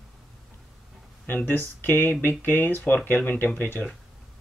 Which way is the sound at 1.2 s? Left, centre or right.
Left.